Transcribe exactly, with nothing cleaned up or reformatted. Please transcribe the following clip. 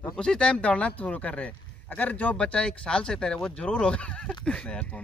उसी टाइम दौड़ना शुरू कर रहे हैं। अगर जो बच्चा एक साल से तैरे वो जरूर होगा। यार।